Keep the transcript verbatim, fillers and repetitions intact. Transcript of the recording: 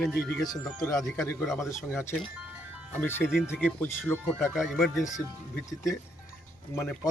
যে ইরিগেশন দপ্তরের আধিকারিকরা আমাদের সঙ্গে আছেন, আমি সেদিন থেকে পঁচিশ লক্ষ টাকা ইমার্জেন্সি ভিত্তিতে মানে।